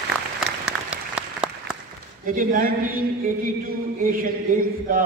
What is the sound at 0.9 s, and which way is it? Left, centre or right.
Applause, centre.